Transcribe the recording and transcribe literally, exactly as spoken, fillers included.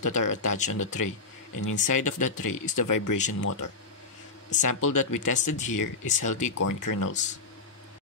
that are attached on the tray, and inside of the tray is the vibration motor. The sample that we tested here is healthy corn kernels.